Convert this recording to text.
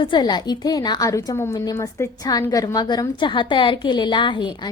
चला, इथे ना आरूच्या मम्मीने मस्त छान गरमागरम चहा तयार केलेला आहे.